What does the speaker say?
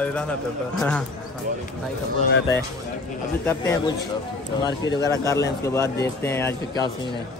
रहना पड़ता है। भाई का फोन रहता है। अभी करते हैं कुछ मार्केट वगैरह कर लें, उसके बाद देखते हैं आज का क्या सीन है।